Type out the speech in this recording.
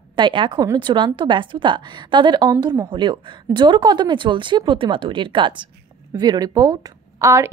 তাই এখন চূড়ান্ত ব্যস্ততা তাদের অন্দরমহলেও। জোর কদমে চলছে প্রতিমা তৈরির কাজ। Bureau report, আর।